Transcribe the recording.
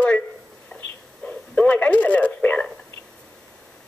I'm like, I need to know Spanish.